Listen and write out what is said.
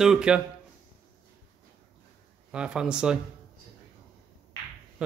Snooker. I fancy.